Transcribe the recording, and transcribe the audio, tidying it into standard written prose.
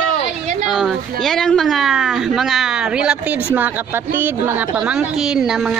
Oh, yan ang mga relatives, mga kapatid, mga pamangkin na mga